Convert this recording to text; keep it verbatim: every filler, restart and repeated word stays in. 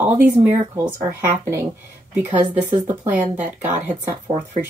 All these miracles are happening because this is the plan that God had set forth for